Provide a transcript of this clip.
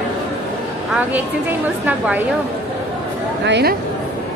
अघि एकछिन चाहिँ इमोसनल भयो, होइन?